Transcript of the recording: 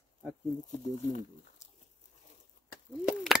Aquilo que Deus mandou.